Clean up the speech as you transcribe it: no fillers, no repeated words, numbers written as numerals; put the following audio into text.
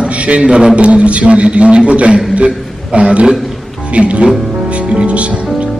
Scenda la benedizione di Dio Onnipotente, Padre, Figlio e Spirito Santo.